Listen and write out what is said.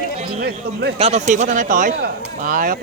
9-10ครับทนายต่อยไปครับ